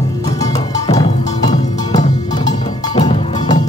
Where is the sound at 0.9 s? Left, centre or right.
Centre.